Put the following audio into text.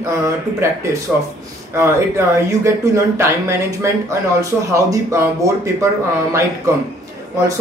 To practice of. You get to learn time management and also how the board paper might come. Also.